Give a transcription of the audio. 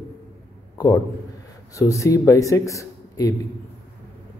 Chord. So C bisects AB.